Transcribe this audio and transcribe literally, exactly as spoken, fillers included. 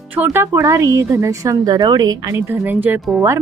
छोटा पुढारी घनश्याम दरवडे आणि धनंजय पोवार.